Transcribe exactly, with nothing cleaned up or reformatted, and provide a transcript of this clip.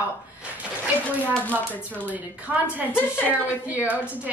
If we have Muppets related content to share with you today.